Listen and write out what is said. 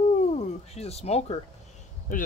Ooh, she's a smoker. There's